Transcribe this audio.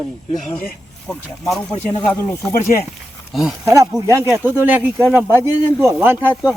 કોક ઝેપ મારવું પડશે ને કાં તો લોસો પડશે. અરે ભૂલ્યા કહેતો તો લે કે રમવા જઈએ ને દોડવાન થાય તો.